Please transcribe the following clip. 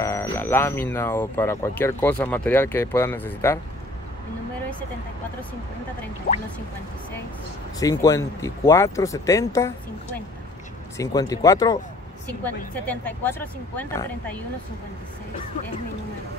La lámina o para cualquier cosa, material que puedan necesitar. Mi número es 7450-3156. 54 70 50. 54 50, 74 50 31 56 es mi número.